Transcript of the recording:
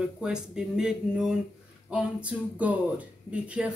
Request be made known unto God. Be careful.